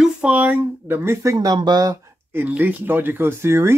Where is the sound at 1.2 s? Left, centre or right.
Right.